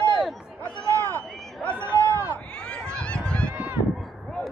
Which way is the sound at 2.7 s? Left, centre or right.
Centre.